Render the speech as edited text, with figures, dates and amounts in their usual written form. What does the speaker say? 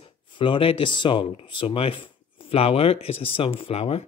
Flore de Sol. So my flower is a sunflower.